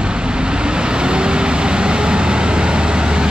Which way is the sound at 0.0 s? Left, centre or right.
Right.